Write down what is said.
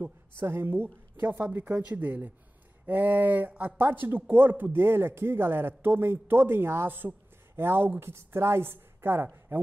Sanrenmu, que é o fabricante dele. A parte do corpo dele aqui, galera, toda em aço, é algo que te traz, cara, é um